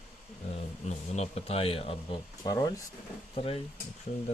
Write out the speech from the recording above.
Ну, воно питає або пароль старий, якщо людина.